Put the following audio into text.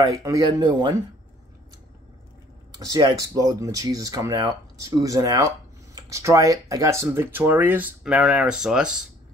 All right, let me get a new one. See how it explodes and the cheese is coming out. It's oozing out. Let's try it. I got some Victoria's marinara sauce.